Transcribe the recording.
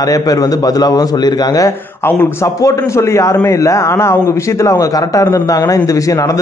நிறைய பேர் வந்து பதிலாகவும் சொல்லியிருக்காங்க. அவங்களுக்கு சப்போர்ட்னு சொல்லி யாருமே இல்லை. ஆனா அவங்க விஷயத்துல அவங்க கரெக்டா இருந்திருந்தாங்கன்னா இந்த விஷயம் நடந்து.